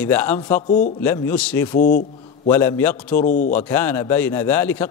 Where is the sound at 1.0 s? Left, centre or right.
Centre.